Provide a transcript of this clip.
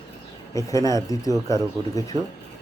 এখানে আর দ্বিতীয় কারো কোনো কিছু।